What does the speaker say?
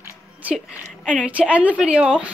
Anyway, to end the video off.